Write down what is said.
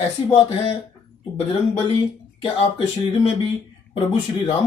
ऐसी बात है तो बजरंगबली, क्या आपके शरीर में भी प्रभु श्री राम?